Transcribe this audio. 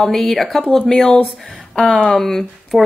I'll need a couple of meals for